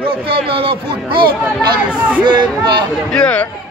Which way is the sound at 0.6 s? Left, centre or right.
Right.